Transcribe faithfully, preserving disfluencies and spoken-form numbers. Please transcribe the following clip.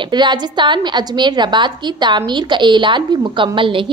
राजस्थान में अजमेर रबात की तामीर का ऐलान भी मुकम्मल नहीं।